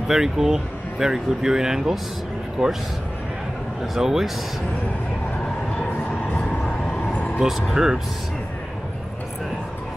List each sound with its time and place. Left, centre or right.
0.1 s speech: centre
3.8 s speech: centre
6.9 s vehicle: left
7.3 s speech: centre